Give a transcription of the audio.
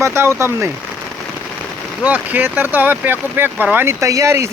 બતાવું તમને. જો, ખેતર તો હવે પેકો પેક ભરવાની તૈયારી છે.